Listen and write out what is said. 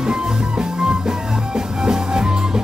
(no speech)